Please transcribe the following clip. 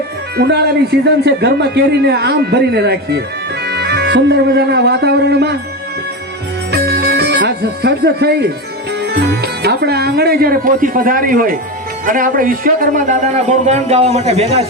ઉનાળાની સિઝન છે, ઘરમાં કેરીને આમ ભરીને રાખીએ. સુંદર મજાના વાતાવરણમાં આ સજ્જ થઈ આપણા આંગણે જ્યારે પોથી પધારી હોય અને આપણે વિશ્વકર્મા દાદાના ગુણગાન ગાવા માટે ભેગા.